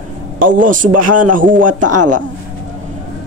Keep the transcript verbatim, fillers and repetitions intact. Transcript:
Allah Subhanahu wa Ta'ala.